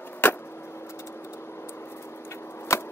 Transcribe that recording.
(no speech)